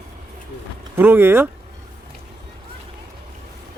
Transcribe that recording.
우렁이에요?